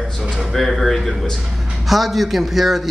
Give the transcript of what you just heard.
So it's a very, very good whiskey. How do you compare the